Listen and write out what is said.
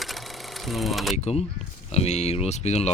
আসসালামু আলাইকুম, আমি রোজ পিজন।